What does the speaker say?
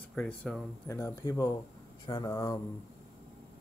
Pretty soon. And people trying to.